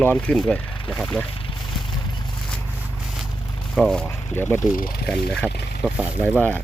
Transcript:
ร้อนขึ้นด้วยนะครับนะ ก็เดี๋ยวมาดูกันนะครับ ก็ฝากไว้ว่า